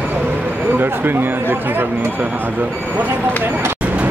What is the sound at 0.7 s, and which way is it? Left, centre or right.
Speech, right.